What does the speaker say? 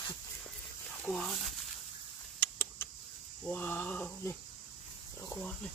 Qua này. Wow này. Qua này.